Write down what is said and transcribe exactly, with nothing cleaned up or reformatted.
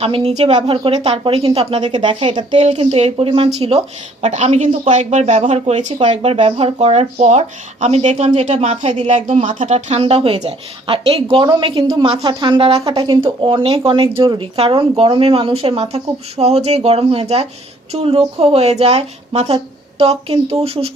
আমি নিজে ব্যবহার করে তারপরে কিন্তু আপনাদেরকে দেখাই। এটা তেল কিন্তু এই পরিমাণ ছিল, বাট আমি কিন্তু কয়েকবার ব্যবহার করেছি। কয়েকবার ব্যবহার করার পর আমি দেখলাম যে এটা মাথায় দিলে একদম মাথাটা ঠান্ডা হয়ে যায়। আর এই গরমে কিন্তু মাথা ঠান্ডা রাখাটা কিন্তু অনেক অনেক জরুরি, কারণ গরমে মানুষের মাথা খুব সহজেই গরম হয়ে যায়, চুল রুক্ষ হয়ে যায়, মাথার ত্বক কিন্তু শুষ্ক।